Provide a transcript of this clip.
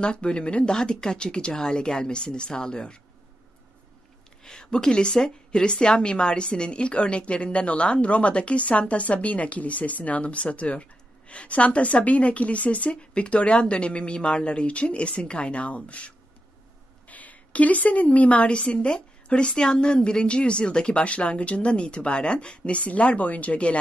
Bölümünün daha dikkat çekici hale gelmesini sağlıyor. Bu kilise, Hristiyan mimarisinin ilk örneklerinden olan Roma'daki Santa Sabina Kilisesi'ni anımsatıyor. Santa Sabina Kilisesi, Viktoryan dönemi mimarları için esin kaynağı olmuş. Kilisenin mimarisinde Hristiyanlığın 1. yüzyıldaki başlangıcından itibaren nesiller boyunca gelen